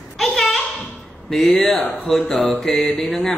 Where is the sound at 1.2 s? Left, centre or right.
Centre.